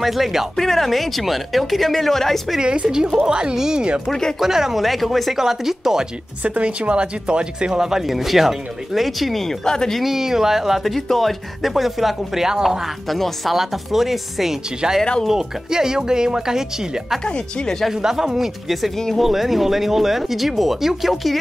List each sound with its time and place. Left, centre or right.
0.0 s speech: centre
0.6 s speech: centre
2.6 s speech: right
4.1 s speech: centre
4.4 s speech: centre
5.4 s speech: centre
6.4 s speech: right; by 8.0 s centre
8.1 s speech: centre
9.9 s speech: centre
10.9 s speech: centre
12.4 s speech: centre
17.3 s speech: left
17.9 s speech: centre